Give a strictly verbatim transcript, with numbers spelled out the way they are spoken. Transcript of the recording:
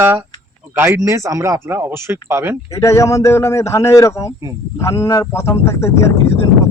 Guidance আমরা আপনারা অবশ্যই পাবেন। এটা যেমন দেখলাম এই ধানে এরকম হুম। ধানের প্রথম থাকতে দেওয়ার কিছুদিন পর।